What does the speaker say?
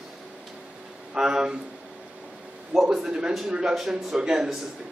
What was the dimension reduction? So again, this is the